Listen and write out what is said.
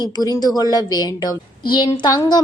புரிந்து கொள்ள வேண்டும். என் தங்கம்.